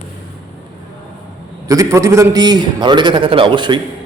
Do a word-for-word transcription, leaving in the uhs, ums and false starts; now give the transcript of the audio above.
যদি প্রতিবেদনটি ভালো লেগে থাকে, তাহলে অবশ্যই।